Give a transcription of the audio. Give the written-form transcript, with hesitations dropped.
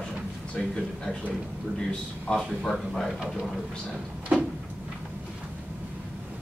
So you could actually reduce off-street parking by up to 100%.